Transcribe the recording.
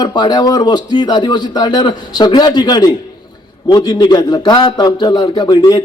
पाड्यावर, वस्तीत, आदिवासी तांड्यावर, सगळ्या ठिकाणी मोदींनी गॅस दिला. का? तर आमच्या लाडक्या बहिणी आहेत.